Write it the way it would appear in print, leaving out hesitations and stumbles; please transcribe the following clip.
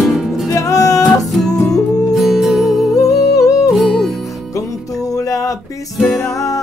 de azul con tu lapicera.